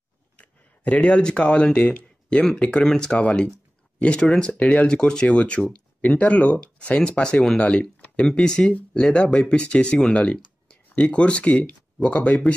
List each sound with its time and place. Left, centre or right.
0.4 s speech: left